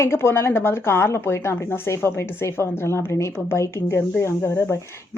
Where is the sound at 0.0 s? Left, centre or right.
Left.